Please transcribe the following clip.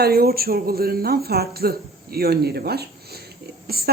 Yoğurt çorbalarından farklı yönleri var.